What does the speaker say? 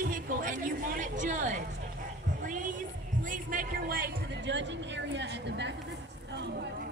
Vehicle and you want it judged, please, please make your way to the judging area at the back of the.